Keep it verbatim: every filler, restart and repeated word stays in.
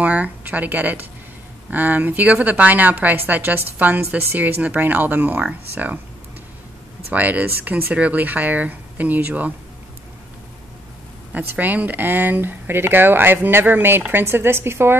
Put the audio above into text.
Try to get it. Um, if you go for the buy now price, that just funds this series in the brain all the more. So that's why it is considerably higher than usual. That's framed and ready to go. I've never made prints of this before.